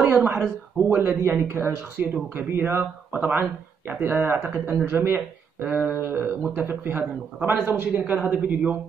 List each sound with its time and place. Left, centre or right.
0.0 s speech: right
2.0 s speech: right
2.3 s speech: right
7.9 s speech: right